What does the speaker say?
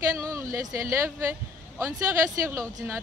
Que nous, les élèves, on serait sur l'ordinateur.